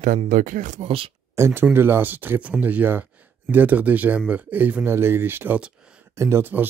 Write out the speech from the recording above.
Dat ik recht was. En toen de laatste trip van dit jaar, 30 december, even naar Lelystad. En dat was.